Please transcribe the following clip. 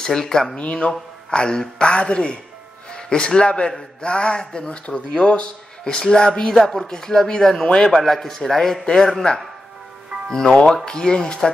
Es el camino al Padre. Es la verdad de nuestro Dios. Es la vida, porque es la vida nueva, la que será eterna. No aquí en esta